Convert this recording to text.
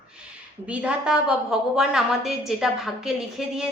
বিধাতা বা ভগবান আমাদের যেটা ভাগ্যে লিখে দিয়ে।